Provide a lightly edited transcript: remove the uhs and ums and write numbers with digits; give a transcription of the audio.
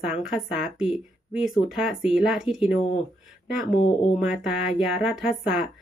saṅghassāpi visuddhasīladiṭṭhino. Namo omātyāraddhassa